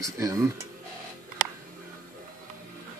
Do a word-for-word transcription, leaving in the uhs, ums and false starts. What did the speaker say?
In.